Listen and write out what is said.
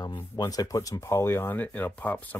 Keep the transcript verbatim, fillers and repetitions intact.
Um, once I put some poly on it, it'll pop some.